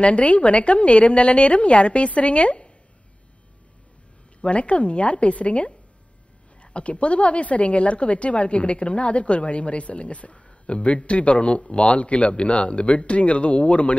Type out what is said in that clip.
நன்றி. வணக்கம். நேரம் நல்ல நேரம். யார் பேசுறீங்க? வணக்கம், யார் பேசுறீங்க? ஓகே, பொதுவாவே சார் எங்க எல்லாருக்கும் வெற்றி வாழ்க்கை கிடைக்கணும்னா அதற்கு ஒரு வழிமுறை சொல்லுங்க சார். வெற்றி பெறணும் வாழ்க்கையில அப்படின்னா இந்த வெற்றிங்கிறது ஒவ்வொரு மனித